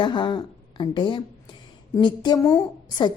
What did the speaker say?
అంటే నిత్యము.